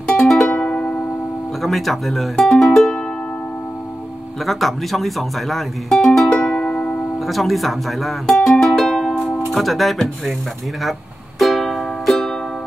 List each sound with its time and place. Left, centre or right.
0.2 s music: centre
0.5 s music: left
1.6 s speech: centre
4.5 s speech: centre
5.9 s music: centre
6.6 s music: left
7.2 s speech: centre
8.5 s music: centre
9.5 s speech: centre
10.8 s music: centre